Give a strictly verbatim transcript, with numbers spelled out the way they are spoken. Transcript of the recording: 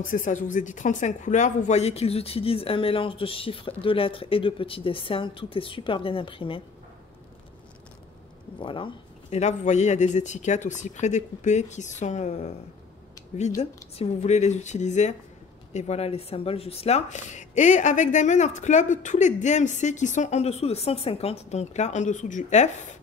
C'est ça, je vous ai dit trente-cinq couleurs. Vous voyez qu'ils utilisent un mélange de chiffres, de lettres et de petits dessins. Tout est super bien imprimé. Voilà. Et là, vous voyez, il y a des étiquettes aussi prédécoupées qui sont euh, vides, si vous voulez les utiliser. Et voilà les symboles juste là. Et avec Diamond Art Club, tous les D M C qui sont en dessous de cent cinquante, donc là, en dessous du F.